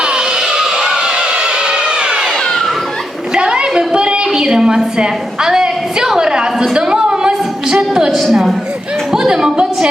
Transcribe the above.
Давай ми перевіримо це, але цього разу домовимось вже точно. Будемо по